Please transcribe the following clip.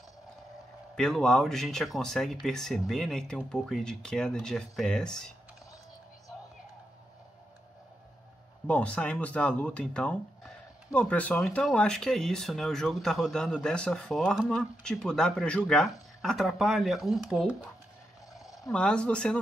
Pelo áudio a gente já consegue perceber, né, que tem um pouco aí de queda de FPS. Bom, saímos da luta então. Bom, pessoal, então eu acho que é isso, né? O jogo tá rodando dessa forma, tipo, dá pra jogar, atrapalha um pouco, mas você não